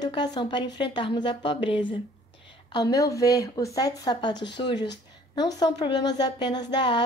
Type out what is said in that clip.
Educação para enfrentarmos a pobreza. Ao meu ver, os sete sapatos sujos não são problemas apenas da